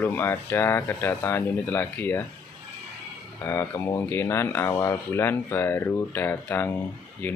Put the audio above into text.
Belum ada kedatangan unit lagi ya. Kemungkinan awal bulan baru datang unit.